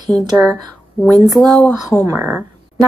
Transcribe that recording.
Painter Winslow Homer.